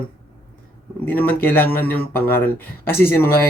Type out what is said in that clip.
Hindi naman kailangan yung pangaral. Kasi sa mga